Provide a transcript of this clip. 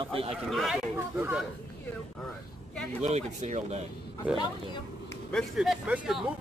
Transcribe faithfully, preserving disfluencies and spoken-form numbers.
Nothing I can do. Okay. All right. You literally could sit here all day. Yeah. Mesket, Mesket, move.